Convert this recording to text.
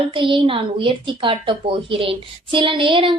வாழ்க்கையை நான் உயர்த்தி காட்டப் போகிறேன். சில நேரங்களில்.